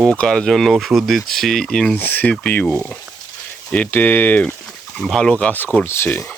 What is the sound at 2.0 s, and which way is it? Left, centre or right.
Speech, left.